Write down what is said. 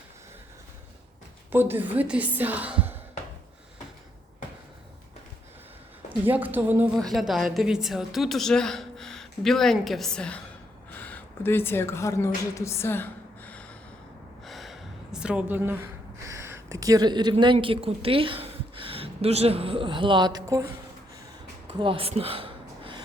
Подивитися, як то воно виглядає. Дивіться, тут уже біленьке все. Подивіться, як гарно вже тут все зроблено. Такі рівненькі кути, дуже гладко, класно.